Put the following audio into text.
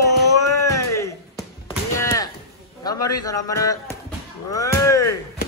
い、いいね。蘭丸いいぞ、蘭丸。おい。